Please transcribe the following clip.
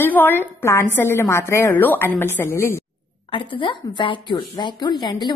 Wall plant സെല്ലിൽ മാത്രമേ ഉള്ളൂ, അനിമൽ സെല്ലിൽ ഇല്ല. അടുത്തത് വാക്യൂൾ. വാക്യൂൾ രണ്ടിലും.